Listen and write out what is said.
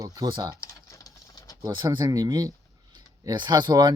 교사, 그 선생님이 사소한.